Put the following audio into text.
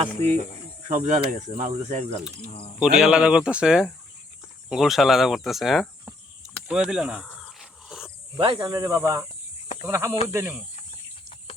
মাছ সব জালে গেছে, মাছ গেছে এক জালে। পুরি আলাদা করতেছে, গোলসা আলাদা করতেছে। হ্যাঁ। কয়ে দিল না। ভাই জানে রে বাবা। তোমরা হামু উদ্দে নিমু।